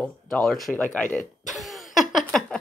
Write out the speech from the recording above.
Dollar Tree like I did.